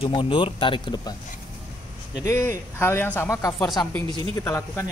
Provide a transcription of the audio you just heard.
Mundur, tarik ke depan. Jadi hal yang sama cover samping di sini kita lakukan.